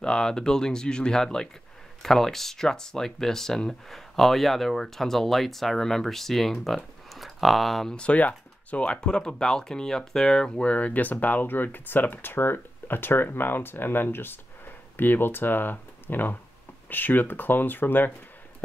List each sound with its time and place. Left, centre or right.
0.0 s speech: centre
7.9 s speech: left